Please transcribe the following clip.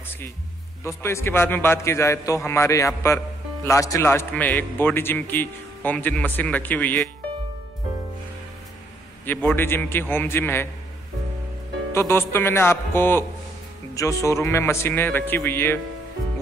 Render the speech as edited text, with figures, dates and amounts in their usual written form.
की। दोस्तों इसके बाद में बात की जाए तो हमारे यहाँ पर लास्ट में एक बॉडी जिम की home gym machine रखी हुई है। ये बॉडी जिम की होम जिम है। तो दोस्तों मैंने आपको जो शोरूम में मशीनें रखी हुई है।